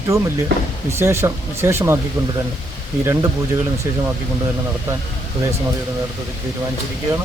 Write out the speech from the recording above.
ഏറ്റവും വലിയ വിശേഷമാക്കിക്കൊണ്ട് തന്നെ ഈ രണ്ട് പൂജകളും വിശേഷമാക്കിക്കൊണ്ട് തന്നെ നടത്താൻ പ്രദേശസമിതിയുടെ നേതൃത്വത്തിൽ തീരുമാനിച്ചിരിക്കുകയാണ്.